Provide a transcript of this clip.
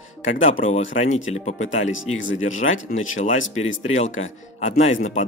Когда правоохранители попытались их задержать, началась перестрелка. Одна из нападавших